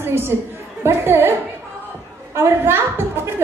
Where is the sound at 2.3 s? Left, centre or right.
Right.